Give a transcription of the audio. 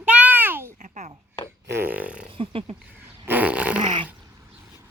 ได้ อ่ะเปล่า